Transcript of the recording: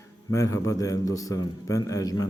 Merhaba değerli dostlarım, ben Ercüment.